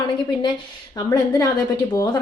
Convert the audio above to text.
ആണെങ്കിൽ പിന്നെ നമ്മൾ എന്തിനാ അതേപ്പറ്റി ബോധർ.